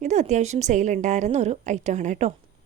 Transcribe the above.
ഇത് അത്യാവശ്യം സെയിൽ ഉണ്ടായിരുന്ന ഒരു ഐറ്റമാണ് കേട്ടോ.